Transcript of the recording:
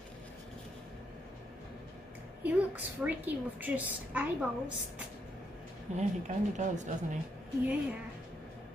He looks freaky with just eyeballs. Yeah, he kind of does, doesn't he? Yeah.